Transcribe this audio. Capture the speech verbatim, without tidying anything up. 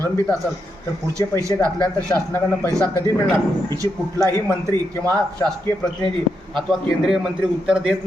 प्रलंबित असेल तर पुढचे पैसे घातल्यानंतर शासनाकडनं पैसा कधी मिळणार, याची कुठलाही मंत्री किंवा शासकीय प्रतिनिधी अथवा केंद्रीय मंत्री उत्तर देत.